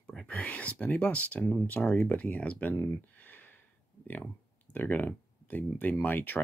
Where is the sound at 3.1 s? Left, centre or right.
Left.